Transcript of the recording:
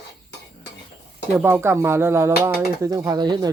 เดี๋ยวเบากลับมาแล้วเราว่าเอ๊ะจังพากันเฮ็ดแนว